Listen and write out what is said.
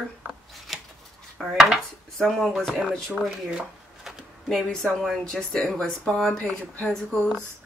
All right, someone was immature here. Maybe someone just didn't respond. Page of Pentacles.